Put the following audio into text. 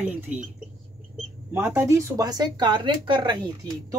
रही थी, माताजी सुबह से कार्य कर रही थी। तो।